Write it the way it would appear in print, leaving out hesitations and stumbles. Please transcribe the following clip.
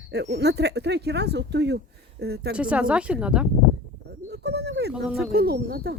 На третій раз отою, так би Це ця мовити, західна, так? Ну, колона видно, це Колона видно. Коломна, так.